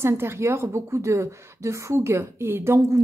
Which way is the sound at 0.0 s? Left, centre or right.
Right.